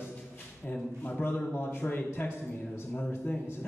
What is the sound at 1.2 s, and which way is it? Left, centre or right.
A man's voice, left.